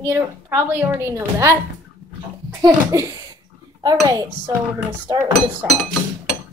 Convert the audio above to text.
You probably already know that. Alright, so we're going to start with the sauce.